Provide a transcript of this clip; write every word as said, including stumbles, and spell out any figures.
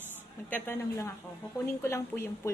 Magtatanong lang ako. Kukunin ko lang po yung.